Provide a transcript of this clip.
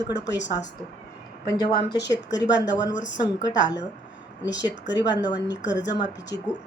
पैसा असतो. पण जेव्हा आमच्या शेतकरी बांधवांवर संकट आलं आणि शेतकरी बांधवांनी कर्जमाफीची.